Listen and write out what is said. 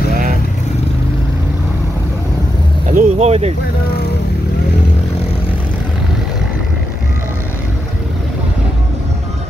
Salud, jóvenes. Bueno.